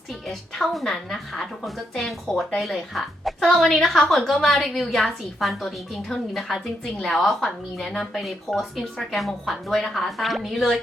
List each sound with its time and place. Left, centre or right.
0.1 s a woman's voice: centre